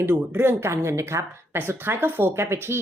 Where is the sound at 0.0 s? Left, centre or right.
Right.